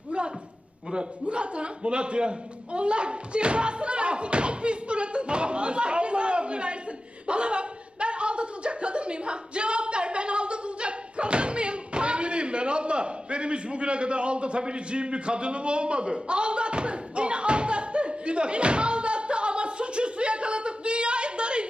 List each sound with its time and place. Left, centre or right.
0.9 s a man's voice: right
7.2 s chuckle: right